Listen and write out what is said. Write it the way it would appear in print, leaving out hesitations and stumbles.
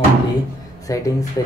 Only settings पे।